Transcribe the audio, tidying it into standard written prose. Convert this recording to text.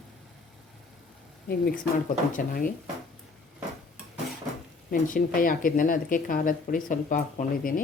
ಈಗ ಮಿಕ್ಸ್ ಮಾಡ್ಕೊತೀನಿ ಚೆನ್ನಾಗಿ. ಮೆಣಸಿನ್ಕಾಯಿ ಹಾಕಿದ್ನಲ್ಲ, ಅದಕ್ಕೆ ಖಾರದ ಪುಡಿ ಸ್ವಲ್ಪ ಹಾಕ್ಕೊಂಡಿದ್ದೀನಿ.